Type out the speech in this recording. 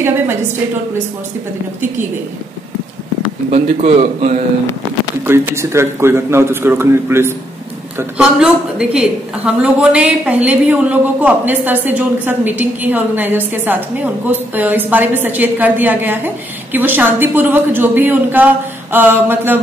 जगह पे मजिस्ट्रेट और पुलिस फोर्स की प्रतिनियुक्ति की गई है। बंदी को कोई किसी तरह की कोई घटना हो तो उसको रोकने पुलिस तत्पर। हम लोग देखिए, हम लोगों ने पहले भी उन लोगों को अपने स्तर से जो उनके साथ मीटिंग की है ऑर्गेनाइजर्स के साथ में, उनको इस बारे में सचेत कर दिया गया है कि वो शांतिपूर्वक जो भी उनका मतलब।